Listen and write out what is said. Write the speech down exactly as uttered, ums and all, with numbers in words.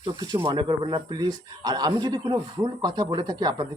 তো কিছু মনে করবেন না প্লিজ। আর আমি যদি কোনো ভুল কথা বলে থাকি আপনাদের।